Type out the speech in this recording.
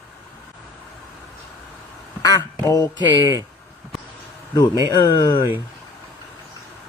อ่ะ โอเค ดูดไหมเอ่ย